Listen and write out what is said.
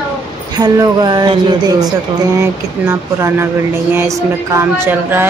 Hello guys, ये देख सकते हैं कितना पुराना बिल्डिंग है, इसमें काम चल रहा है।